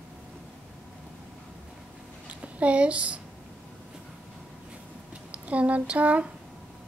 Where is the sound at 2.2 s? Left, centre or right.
Right.